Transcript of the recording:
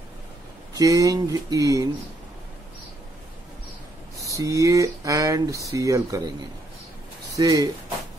Change in Ca and Cl करेंगे। से।